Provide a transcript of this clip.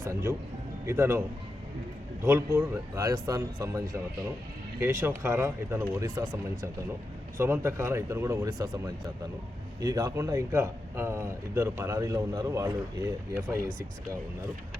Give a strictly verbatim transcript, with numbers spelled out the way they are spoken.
సంజు, ఇతను ధోల్పూర్, రాజస్థాన్ సంబంధించిన అతను. కేశవ్ ఖారా, ఇతను ఒరిస్సా సంబంధించిన అతను. సోమంత ఖారా, ఇతను కూడా ఒరిస్సా సంబంధించిన అతను. ఇది కాకుండా ఇంకా ఆ, ఇద్దరు పరారీలో ఉన్నారు. వాళ్ళు ఏ ఏ ఫైవ్, ఏ సిక్స్గా ఉన్నారు.